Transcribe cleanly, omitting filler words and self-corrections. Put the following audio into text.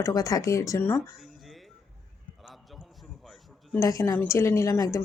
টোকা থাকে এর জন্য। দেখেন আমি চেলে নিলাম একদম।